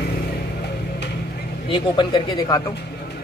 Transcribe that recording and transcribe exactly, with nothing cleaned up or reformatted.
एक ओपन करके दिखाता हूँ।